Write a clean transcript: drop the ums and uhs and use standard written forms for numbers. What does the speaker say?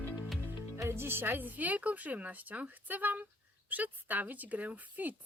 Dzisiaj z wielką przyjemnością chcę Wam przedstawić grę Füts.